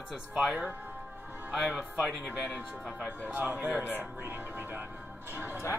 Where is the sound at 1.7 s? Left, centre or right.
Centre.